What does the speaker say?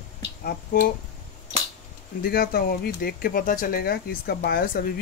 आपको दिखाता हूँ, अभी देख के पता चलेगा कि इसका बायोस अभी भी।